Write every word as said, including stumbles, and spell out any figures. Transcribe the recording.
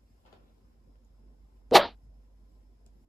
(no speech)